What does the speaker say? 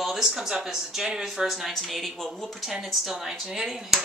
Well, this comes up as January 1st, 1980. Well, we'll pretend it's still 1980 and hit